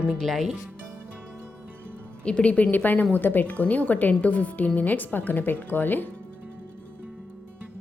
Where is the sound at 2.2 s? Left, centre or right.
Left.